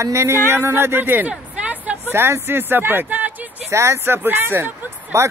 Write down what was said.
Annenin yanına dedin. Sen sapıksın. Sensin sapık. Sen tacizcisin. Sen sapıksın. Sen sapıksın. Bak.